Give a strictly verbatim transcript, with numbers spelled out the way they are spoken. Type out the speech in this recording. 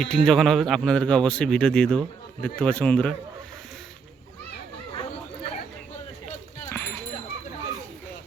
Fitting যখন হবে আপনাদেরকে অবশ্যই ভিডিও দিয়ে দেবো। দেখতে পাচ্ছ বন্ধুরা।